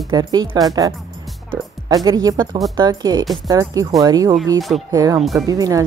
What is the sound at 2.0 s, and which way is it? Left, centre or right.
Speech, centre.